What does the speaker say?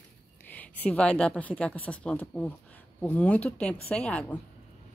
Se vai dar para ficar com essas plantas por muito tempo sem água.